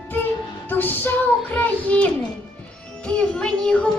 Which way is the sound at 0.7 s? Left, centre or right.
Left.